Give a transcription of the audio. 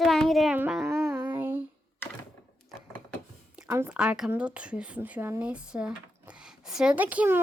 Ben gidiyorum. Bye. Yalnız arkamda oturuyorsun şu an, neyse. Sırada kim?